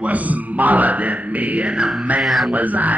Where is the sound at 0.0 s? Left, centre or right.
Right.